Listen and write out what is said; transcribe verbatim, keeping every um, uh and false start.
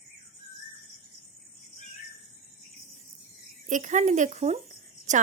এখানে দেখুন।